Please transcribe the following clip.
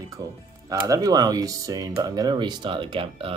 Cool. That'll be one I'll use soon, but I'm going to restart the